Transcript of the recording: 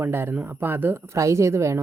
ഉണ്ടായിരുന്നു. അപ്പോൾ അത് ഫ്രൈ ചെയ്ത് വേണം.